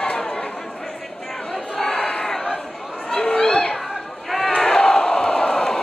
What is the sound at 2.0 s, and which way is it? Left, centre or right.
Battle cry, left.